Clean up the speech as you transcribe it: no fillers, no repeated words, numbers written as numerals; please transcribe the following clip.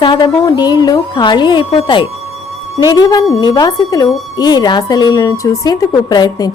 ప్రసాదము, నీళ్లు ఖాళీ అయిపోతాయి. నిధివన్ నివాసితులు ఈ రాసలీలను చూసేందుకు ప్రయత్నించారు.